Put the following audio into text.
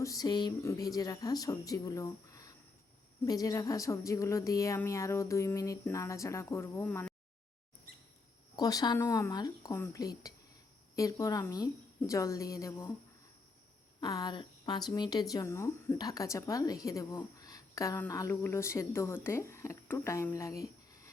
সেই ভেজে রাখা সবজিগুলো। ভেজে রাখা সবজিগুলো দিয়ে আমি আরও 2 মিনিট নাড়াচাড়া করব, মানে কষানো আমার কমপ্লিট। এরপর আমি জল দিয়ে দেব আর 5 মিনিটের জন্য ঢাকা চাপা রেখে দেব, কারণ আলুগুলো সেদ্ধ হতে একটু টাইম লাগে।